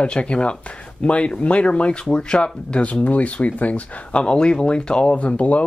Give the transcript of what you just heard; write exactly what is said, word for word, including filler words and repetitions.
Check him out. Miter Mike's Workshop does some really sweet things. Um, I'll leave a link to all of them below.